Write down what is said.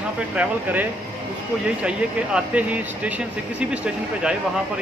यहाँ पे ट्रैवल करे उसको यही चाहिए कि आते ही स्टेशन से किसी भी स्टेशन पे जाए, वहाँ पर।